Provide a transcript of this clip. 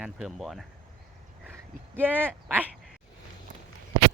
านเพิ่มบ่นะ อีกเยอะไป